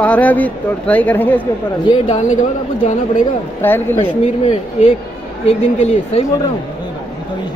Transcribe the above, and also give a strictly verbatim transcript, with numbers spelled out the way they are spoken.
आ रहे हैं अभी तो ट्राई करेंगे इसके ऊपर। ये डालने के बाद आपको जाना पड़ेगा ट्रायल के लिए कश्मीर में एक एक दिन के लिए। सही बोल रहा हूँ?